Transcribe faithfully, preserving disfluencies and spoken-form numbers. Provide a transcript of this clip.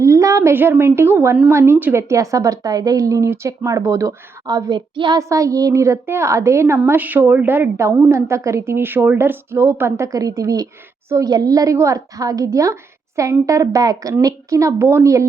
ಎಲ್ಲ ಮೆಷರ್ಮೆಂಟಿಗೂ one one inch ವ್ಯತ್ಯಾಸ ಬರ್ತಾ ಇದೆ. ಇಲ್ಲಿ ನೀವು ಚೆಕ್ ಮಾಡ್ಬೋದು. ಆ ವ್ಯತ್ಯಾಸ ಏನಿರುತ್ತೆ ಅದೇ ನಮ್ಮ ಶೋಲ್ಡರ್ ಡೌನ್ ಅಂತ ಕರಿತೀವಿ, ಶೋಲ್ಡರ್ ಸ್ಲೋಪ್ ಅಂತ ಕರಿತೀವಿ. ಸೊ ಎಲ್ಲರಿಗೂ ಅರ್ಥ ಆಗಿದೆಯಾ? ಸೆಂಟರ್ ಬ್ಯಾಕ್ ನೆಕ್ಕಿನ ಬೋನ್ ಎಲ್ಲಿ.